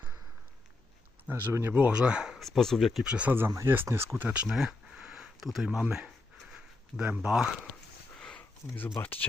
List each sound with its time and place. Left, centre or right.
1.3 s speech: right
1.7 s speech: centre
2.4 s speech: centre
3.0 s speech: centre
3.3 s speech: right
4.2 s speech: right
4.4 s a sound: centre
5.6 s speech: centre
6.5 s a sound: centre
7.3 s speech: centre
8.2 s a sound: centre
9.0 s speech: left